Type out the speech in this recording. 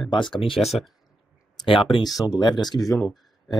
Basicamente essa é a apreensão do Levinas, que viveu no